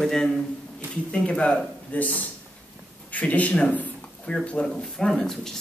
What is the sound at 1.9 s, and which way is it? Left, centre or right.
Speech, left.